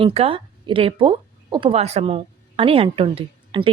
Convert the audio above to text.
ఇంకా రేపు ఉపవాసము అని అంటుంది. అంటే.